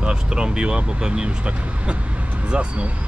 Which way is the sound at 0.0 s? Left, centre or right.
Right.